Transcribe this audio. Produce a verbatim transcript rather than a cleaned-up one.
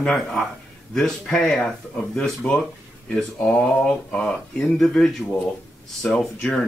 Not, I, this path of this book is all uh, individual self-journey.